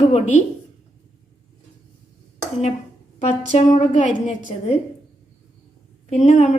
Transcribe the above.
പൊടി, പിന്നെ പച്ചമുളക് അരിഞ്ഞച്ചത്, പിന്നെ നമ്മുടെ